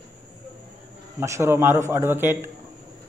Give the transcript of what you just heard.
मशहूर मारूफ एडवोकेट।